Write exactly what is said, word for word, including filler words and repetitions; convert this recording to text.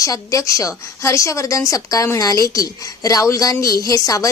प्रदेशाध्यक्ष हर्षवर्धन सपकाळ म्हणाले की, राहुल गांधी हे सावरकर.